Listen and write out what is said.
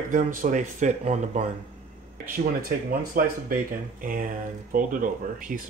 Them so they fit on the bun. Next, you want to take one slice of bacon and fold it over. Piece